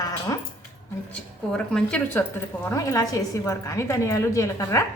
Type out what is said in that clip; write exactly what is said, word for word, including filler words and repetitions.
కారం మంచి కూరకు మంచి రుచి వస్తుంది పూర్వం ఇలా చేసేవారు. కానీ ధనియాలు జీలకర్ర.